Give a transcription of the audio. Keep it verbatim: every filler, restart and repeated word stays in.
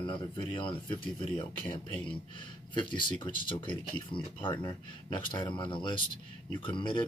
Another video on the fifty video campaign, fifty secrets it's okay to keep from your partner. Next item on the list, you committed.